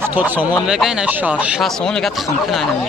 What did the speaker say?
70 сомон мега, ина 60 сомон мега, тухмкун ина.